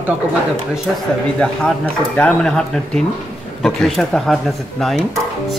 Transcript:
Talk about the pressures with the hardness of diamond hardness 10, the pressure, the hardness at 9.